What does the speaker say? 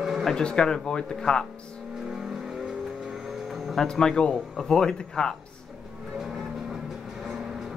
I just gotta avoid the cops. That's my goal. Avoid the cops.